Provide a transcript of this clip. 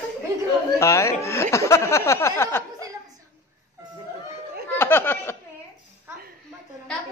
Ay, grabe. Ay. Dalawa po sila kasama. Happy Nightmare. Ha? Ba ito?